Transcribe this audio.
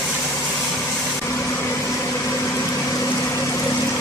(no speech)